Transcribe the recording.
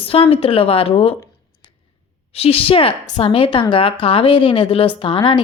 విశ్వామిత్రుల వారు శిష్య సమేతంగా కావేరీ నదిలో స్నానానికి.